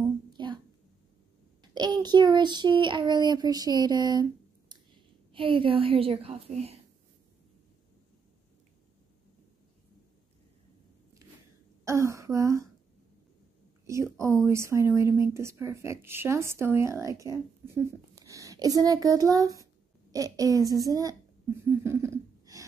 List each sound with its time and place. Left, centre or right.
0.0 s a sound: centre
1.6 s child singing: centre
5.3 s a woman's voice: centre
11.8 s child singing: centre
13.8 s a woman's voice: centre